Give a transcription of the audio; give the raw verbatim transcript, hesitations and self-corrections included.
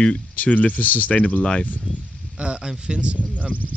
To live a sustainable life? Uh, I'm Vincent. I'm